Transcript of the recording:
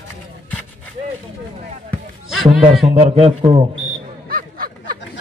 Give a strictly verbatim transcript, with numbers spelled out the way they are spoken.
ସୁନ୍ଦର ସୁନ୍ଦର ଗ୍ୟାପକୁ।